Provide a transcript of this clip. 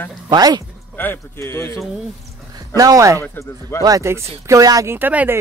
Vai? É, porque 2 ou 1. Não, é. Vai ser desigual? Ué, tem que ser. Porque o Iaguinho também, daí.